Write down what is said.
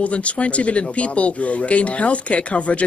More than 20 million people gained healthcare coverage.